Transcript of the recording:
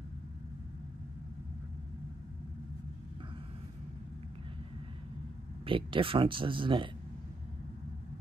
Big difference, isn't it?